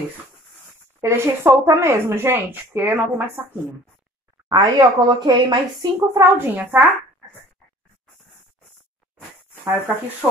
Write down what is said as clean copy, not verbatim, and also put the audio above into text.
Eu deixei solta mesmo, gente, porque não tem mais saquinho. Aí, ó, coloquei mais 5 fraldinhas, tá? Aí vai ficar aqui solto.